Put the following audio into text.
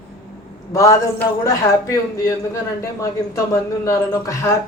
బాధ ఉన్నా కూడా హ్యాపీ ఉంది. ఎందుకనంటే మాకు ఇంతమంది ఉన్నారని ఒక హ్యాపీ.